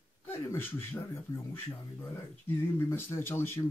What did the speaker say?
Gayrimeşru işler yapıyormuş yani böyle. Gideyim bir mesleğe çalışayım.